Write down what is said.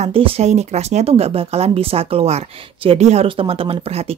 Nanti shiny crust-nya itu nggak bakalan bisa keluar. Jadi harus teman-teman perhatikan.